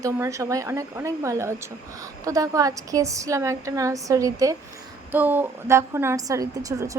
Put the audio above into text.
তোমরা সবাই অনেক অনেক ভালো আছো। তো দেখো, আজকে এসেছিলাম একটা নার্সারিতে। তো দেখো, নার্সারিতে ছোটো ছোটো।